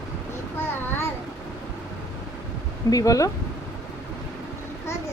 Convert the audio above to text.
A for R. B বলো। B for.